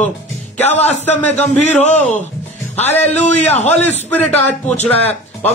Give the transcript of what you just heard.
क्या वास्तव में गंभीर हो? हालेलुया। होली स्पिरिट आज पूछ रहा है।